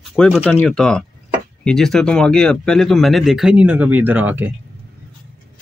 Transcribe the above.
कोई पता नहीं होता। ये जिस तरह तुम आगे, पहले तो मैंने देखा ही नहीं ना कभी इधर आके।